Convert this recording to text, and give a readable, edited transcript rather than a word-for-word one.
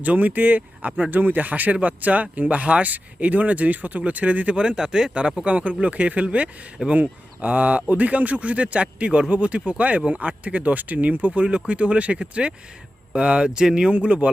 আপনার জমিতে হাঁসের বাচ্চা কিংবা হাঁস এই ধরনের জিনিসপত্রগুলো ছেড়ে দিতে পারেন, তাতে তারা পোকামাকড়গুলো খেয়ে ফেলবে। এবং অধিকাংশ খুশিতে 4টি গর্ভবতী পোকা এবং 8 থেকে 10টি নিম্ফ পরিলক্ষিত হলে সেক্ষেত্রে যে নিয়মগুলো বলা।